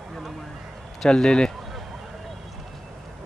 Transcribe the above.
चल ले ले।